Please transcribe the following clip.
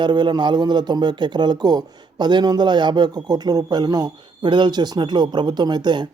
6,491 ఎకరాలకు 1551 కోట్ల రూపాయలను విడుదల చేసినట్లు ప్రభుత్వం అయితే.